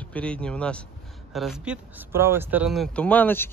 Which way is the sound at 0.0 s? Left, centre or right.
Centre.